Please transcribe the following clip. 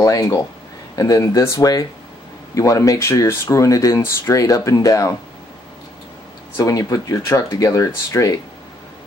Angle. And then this way, you want to make sure you're screwing it in straight up and down. So when you put your truck together, it's straight.